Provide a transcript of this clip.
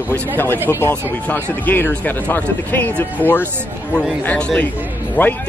The voice of college football, so we've talked to the Gators, got to talk to the Canes, of course. We're actually right